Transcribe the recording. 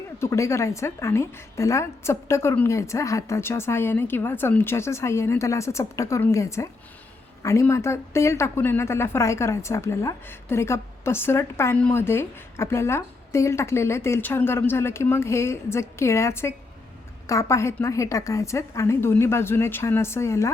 तुकडे करायचे आहेत आणि त्याला चपटं करून घ्यायचं आहे. हाताच्या साहाय्याने किंवा चमच्याच्या साहाय्याने त्याला असं चपटं करून घ्यायचं आहे. आणि मग आता तेल टाकून आहे ना त्याला फ्राय करायचं आहे आपल्याला. तर एका पसरट पॅनमध्ये आपल्याला तेल टाकलेलं आहे. तेल छान गरम झालं की मग हे जे केळ्याचे काप आहेत ना हे टाकायचे आहेत आणि दोन्ही बाजूने छान असं याला.